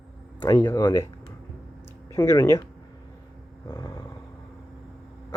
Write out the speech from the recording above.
아니요, 네. 평균은요?